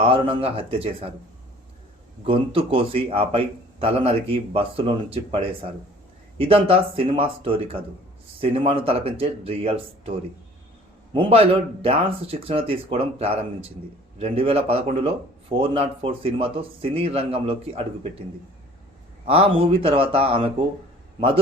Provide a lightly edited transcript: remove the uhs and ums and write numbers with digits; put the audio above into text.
దారుణంగా హత్య చేశారు. గొంతు కోసి ఆపై తల నరికి బస్సులో నుంచి పడేశారు. ఇదంతా సినిమా స్టోరీ కాదు, సినిమాను తలపించే రియల్ స్టోరీ. ముంబైలో డ్యాన్స్ శిక్షణ తీసుకోవడం ప్రారంభించింది. 2011లో 404 సినిమాతో సినీ రంగంలోకి అడుగుపెట్టింది. ఆ మూవీ తర్వాత ఆమెకు మధు.